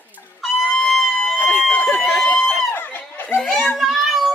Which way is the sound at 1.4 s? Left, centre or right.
Left.